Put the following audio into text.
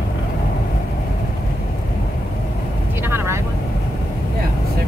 Do you know how to ride one? Yeah.